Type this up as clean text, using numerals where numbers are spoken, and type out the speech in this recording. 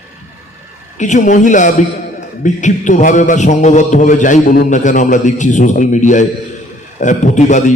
কিছু মহিলা বিক্ষিপ্তভাবে বা সংঘবদ্ধভাবে যাই বলুন না কেন, আমরা দেখছি সোশ্যাল মিডিয়ায় প্রতিবাদী।